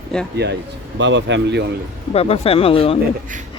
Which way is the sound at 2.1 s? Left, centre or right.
Left.